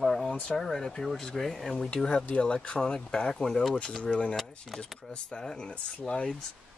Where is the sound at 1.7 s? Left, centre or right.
Left.